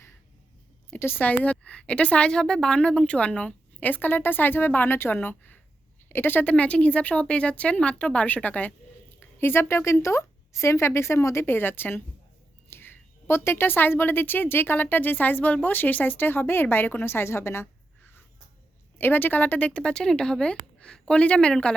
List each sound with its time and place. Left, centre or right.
0.9 s speech: left
1.2 s a woman's voice: left
6.4 s a woman's voice: left
9.2 s a woman's voice: left
11.4 s a woman's voice: left
18.9 s a woman's voice: left; by 21.8 s centre